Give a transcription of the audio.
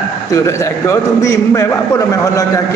Tu dok jago tu bimbe, buat apo dok main holo kaki.